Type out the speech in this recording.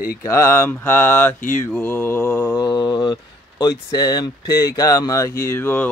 פגם ההרהור, עוצם פגם ההרהור.